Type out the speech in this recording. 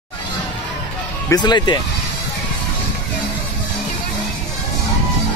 ಬಿಸಿಲೈತೆ.